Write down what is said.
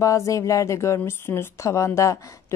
Bazı evlerde görmüşsünüz tavanda.